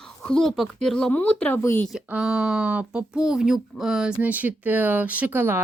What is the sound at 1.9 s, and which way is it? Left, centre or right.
Speech, centre.